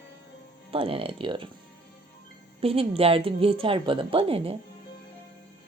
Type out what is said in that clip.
Bana ne diyorum. Benim derdim yeter bana. Bana ne?